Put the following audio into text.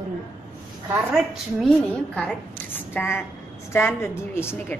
ஒரு கரெக்ட் மீனையும் correct standard டிவியேஷனும்.